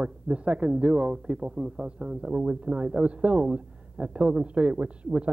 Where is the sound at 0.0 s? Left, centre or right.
Centre.